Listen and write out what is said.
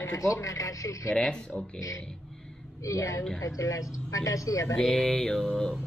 Cukup? Terima kasih. Beres? Oke. Iya, udah jelas. Makasih ya, Pak. Ye, yuk.